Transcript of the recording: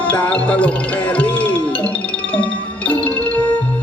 ดาวตลกแพรรี่